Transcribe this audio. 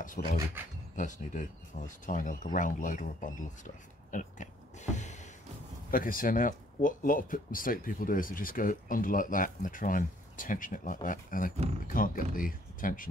That's what I would personally do if I was tying like a round load or a bundle of stuff. Okay, so now what a lot of mistake people do is they just go under like that and they try and tension it like that, and they can't get the tension.